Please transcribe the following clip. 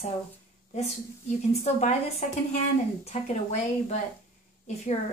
So this, you can still buy this secondhand and tuck it away, but if you're